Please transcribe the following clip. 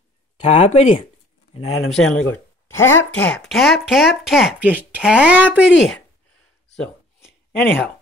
Tap it in. And Adam Sandler goes, tap, tap, tap, tap, tap. Just tap it in. So, anyhow.